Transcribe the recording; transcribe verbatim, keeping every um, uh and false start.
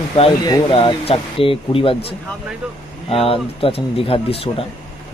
প্রায় ভোর চারটে কুড়ি বাজছে। দেখতে পাচ্ছেন দীঘার দৃশ্যটা।